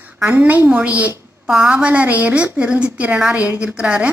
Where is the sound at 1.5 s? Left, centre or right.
Centre.